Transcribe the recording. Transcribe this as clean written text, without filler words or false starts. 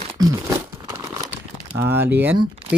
เหรียญปี